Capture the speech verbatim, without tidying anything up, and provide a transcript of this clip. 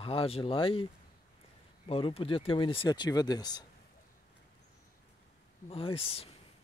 Barragem lá e Bauru podia ter uma iniciativa dessa. Mas.